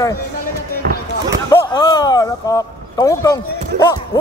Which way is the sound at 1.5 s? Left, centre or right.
Centre.